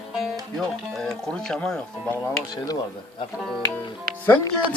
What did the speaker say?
Yok, kuru keman yoktu. Bağlama şeyli vardı. Hep, Sen git.